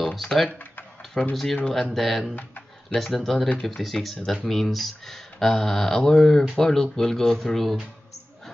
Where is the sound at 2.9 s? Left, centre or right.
Centre.